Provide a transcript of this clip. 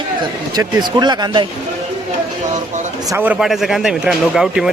36. कुठला कांदा आहे? सावरपाड्याचा कांदा आहे मित्रांनो, गावठीमध्ये.